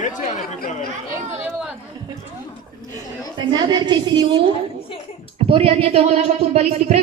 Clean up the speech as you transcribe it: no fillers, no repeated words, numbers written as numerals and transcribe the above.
Tak naberte silu a poriadne toho nášho futbalistu.